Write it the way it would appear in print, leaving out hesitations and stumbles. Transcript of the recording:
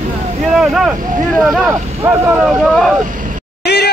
Direne, direne kazanacağız.